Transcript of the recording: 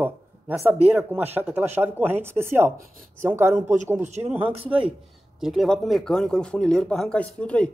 Ó, nessa beira com aquela chave corrente especial. Se é um cara no posto de combustível, não arranca isso daí. Teria que levar para um mecânico, um funileiro para arrancar esse filtro aí.